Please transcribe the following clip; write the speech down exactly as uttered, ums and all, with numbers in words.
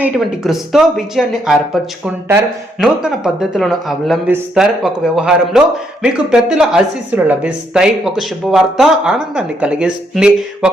కృషితో విజయాన్ని ఏర్పరచుకుంటారు. నూతన పద్ధతులను అవలంబిస్తారు. ఒక వ్యవహారంలో మీకు పెద్దల ఆశీస్సులు లభిస్తాయి. ఒక శుభవార్త ఆనందాన్ని కలిగిస్తుంది.